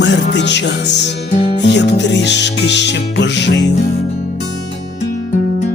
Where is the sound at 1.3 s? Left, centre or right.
Left.